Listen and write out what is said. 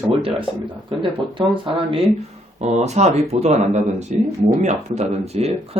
좋을 때가 있습니다. 근데 보통 사람이 사업이 부도가 난다든지 몸이 아프다든지 큰